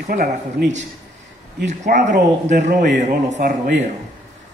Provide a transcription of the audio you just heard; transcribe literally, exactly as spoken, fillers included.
E quella è la cornice. Il quadro del Roero lo fa Roero.